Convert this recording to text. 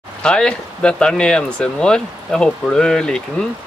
Hei, dette er den nye hjemmesiden vår. Jeg håper du liker den.